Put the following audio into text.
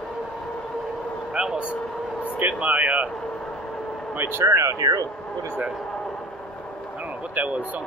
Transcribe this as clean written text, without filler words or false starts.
I almost skipped my turn out here. Oh, what is that? I don't know what that was. Some